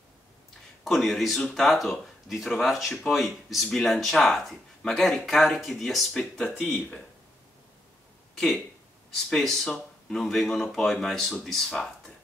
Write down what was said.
Con il risultato di trovarci poi sbilanciati, magari carichi di aspettative, che spesso non vengono poi mai soddisfatte.